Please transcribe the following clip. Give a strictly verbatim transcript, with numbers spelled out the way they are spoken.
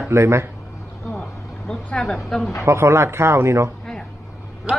เลยไหม ก็รสชาติแบบต้อง เพราะเขาราดข้าวนี่เนาะ ใช่อะ